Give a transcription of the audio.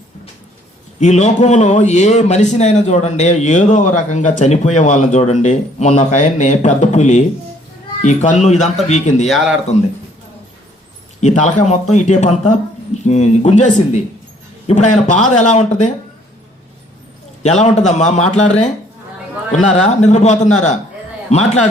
ఈ లోకంలో ఏ మనిషినైనా చూడండి, ఏదో ఒక రకంగా చనిపోయే వాళ్ళని చూడండి. మొన్న ఒక ఆయన్ని పెద్ద పులి ఈ కన్ను ఇదంతా బీకింది, ఏలాడుతుంది, ఈ తలకాయ మొత్తం ఇటేపంతా గుంజేసింది. ఇప్పుడు ఆయన బాధ ఎలా ఉంటుంది? ఎలా ఉంటుందమ్మా? మాట్లాడరే? ఉన్నారా? నిద్రపోతున్నారా? మాట్లాడు.